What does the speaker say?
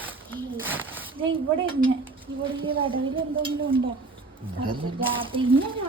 ദേ ഇവിടെ ഇരുന്ന്, ഇവിടെ ഈ വടവിൽ എന്തെങ്കിലും ഉണ്ടോ? രാത്രി ഇന്ന്.